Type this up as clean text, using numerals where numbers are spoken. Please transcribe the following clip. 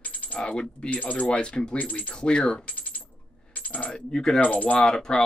would be otherwise completely clear. You could have a lot of problems.